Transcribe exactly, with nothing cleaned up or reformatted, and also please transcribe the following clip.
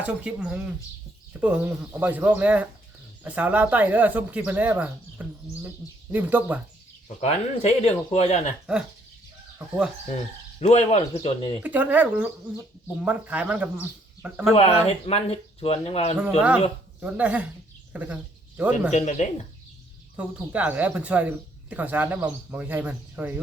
ชมคลิปของจะเปิดของเอาใบสิบอกแน่ สาวลาวใต้เด้อชมคลิปเพิ่นแน่ป่ะเพิ่น นี่มันตกป่ะ ก่อนใช้เรื่องของครัวเจ้าน่ะ ครอบครัว อืมรวยบ่หรือคือจนนี่ ก็จนแน่ ปุ่มมันขายมันกับมัน คือว่าเฮ็ดมันเฮ็ดสวนยังว่ามันจนอยู่ จนได้ จนมา จนจนแบบนี้น่ะ ถูกถูกจ้างแล้วเพิ่นช่วยที่ข่าวสารได้บ่บ่ใช่เพิ่นช่วยอยู่